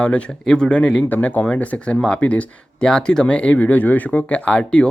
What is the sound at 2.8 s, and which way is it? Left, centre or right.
Speech, centre.